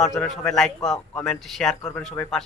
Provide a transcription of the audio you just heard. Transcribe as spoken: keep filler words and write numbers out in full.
জন্য সবাই like, comment, share করবেন সবাই পাশে।